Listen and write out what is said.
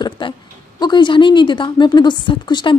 रखता है, वो कहीं जाने ही नहीं देता। मैं अपने दोस्त के साथ कुछ टाइम।